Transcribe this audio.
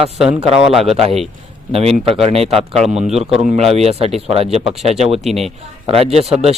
सहन करावा लागत आहे. नवीन प्रकरणे तात्काळ मंजूर करून मिळावी यासाठी स्वराज्य पक्षाच्या वतीने राज्य सदस्य.